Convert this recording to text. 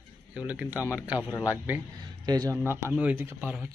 এগুলো কিন্তু আমার কাপড়ে লাগবে, তো এই জন্য আমি ওইদিকে পার হচ্ছি।